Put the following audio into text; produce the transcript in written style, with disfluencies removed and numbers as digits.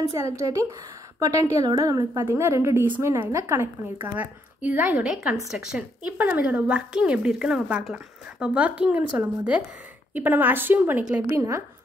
Alternating பொட்டன்டியலோட நம்மளுக்கு பார்த்தீங்கன்னா ரெண்டு டிஸ்மே நான் கனெக்ட் பண்ணியிருக்காங்க. இதுதான் இதோடைய கன்ஸ்ட்ரக்ஷன். இப்போ நம்ம இதோட ஒர்க்கிங் எப்படி இருக்குன்னு நம்ம பார்க்கலாம். இப்போ ஒர்க்கிங்னு சொல்லும் போது இப்போ நம்ம அசியூம் பண்ணிக்கலாம். எப்படின்னா,